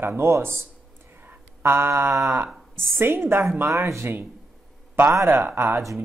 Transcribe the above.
Nós, sem dar margem para a